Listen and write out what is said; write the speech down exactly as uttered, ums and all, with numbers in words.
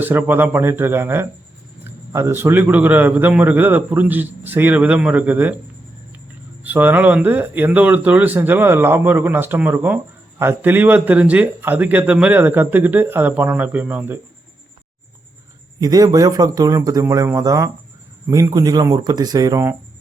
சிறப்பாக தான் பண்ணிகிட்ருக்காங்க. அது சொல்லிக் கொடுக்குற விதமும் இருக்குது, அதை புரிஞ்சு செய்கிற விதமும் இருக்குது. ஸோ அதனால் வந்து எந்த ஒரு தொழில் செஞ்சாலும் அது லாபம் இருக்கும், நஷ்டமும் இருக்கும். அது தெளிவாக தெரிஞ்சு அதுக்கேற்ற மாதிரி அதை கற்றுக்கிட்டு அதை பண்ணணும் எப்பயுமே வந்து. இதே பயோஃப்ளாக் தொழில்நுட்பத்தின் மூலயமா தான் மீன் குஞ்சுகளை நம்ம உற்பத்தி செய்கிறோம்.